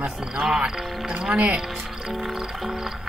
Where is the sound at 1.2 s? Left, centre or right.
Right.